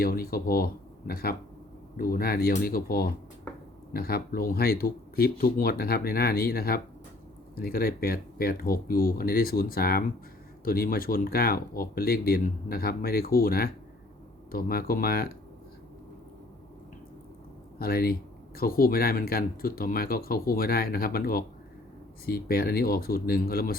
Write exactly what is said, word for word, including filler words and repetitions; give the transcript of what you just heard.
ยวนี้ก็พอนะครับ ดูหน้าเดียวนี้ก็พอ นะครับ ลงให้ทุกคลิปทุกงวดนะครับในหน้านี้นะครับ อันนี้ก็ได้ แปด แปด หก อยู่ อันนี้ได้ ศูนย์ สาม ตัวนี้มาชน เก้า ออกเป็นเลขเด่นนะครับ ไม่ได้คู่นะ ต่อมาก็มา อะไรนี่ เข้าคู่ไม่ได้เหมือนกัน ชุดต่อมาก็เข้าคู่ไม่ได้นะครับ มันออก สี่ แปด อันนี้ออกสูตรหนึ่งแล้วมา